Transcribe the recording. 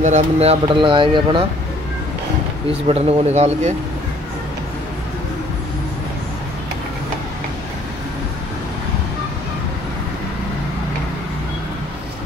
अंदर हम नया बटन लगाएंगे अपना, इस बटन को निकाल के।